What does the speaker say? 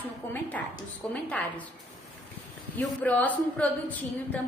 Nos comentários. E o próximo produtinho também.